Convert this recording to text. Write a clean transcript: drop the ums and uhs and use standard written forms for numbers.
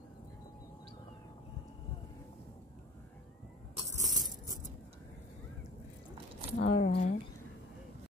Alright.